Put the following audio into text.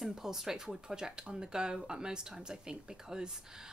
Simple, straightforward project on the go at most times, I think, because